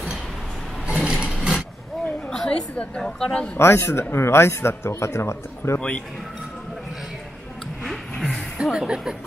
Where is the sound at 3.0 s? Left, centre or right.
Centre.